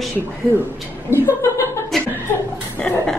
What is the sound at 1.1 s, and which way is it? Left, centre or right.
Speech, left.